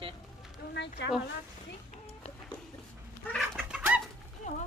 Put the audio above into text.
Hôm nay chả là.